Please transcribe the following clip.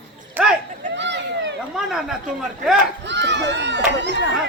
ஏய், எம்மா நான் தூங்குறது?